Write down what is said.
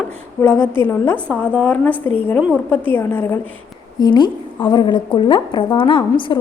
உலகத்திலுள்ள சாதாரண ஸ்திரீகளும் உற்பத்தியானார்கள். இனி அவர்களுக்குள்ள பிரதான அம்ச.